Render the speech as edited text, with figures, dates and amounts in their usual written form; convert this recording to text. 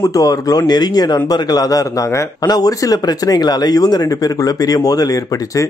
அவர்களும் நெருங்கிய நண்பர்களா தான் இருந்தாங்க. ஆனா ஒரு சில பிரச்சனைகளால இவங்க ரெண்டு பேருக்குள்ள பெரிய மோதல் ஏற்பட்டுச்சு.